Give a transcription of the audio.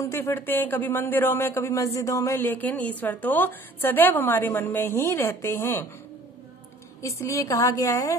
फिरते हैं, कभी मंदिरों में, कभी मस्जिदों में, लेकिन ईश्वर तो सदैव हमारे मन में ही रहते हैं। इसलिए कहा गया है।